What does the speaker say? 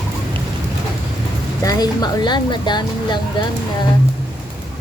Dahil maulan, madaming langgam na.